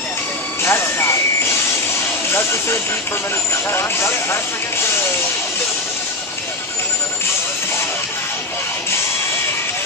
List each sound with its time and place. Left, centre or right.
0.6 s vehicle: left
3.7 s speech: left